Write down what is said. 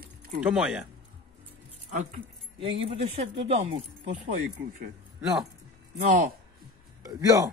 Klucz. To moje. A ja nie będę szedł do domu po swoje klucze. No. No. Wio.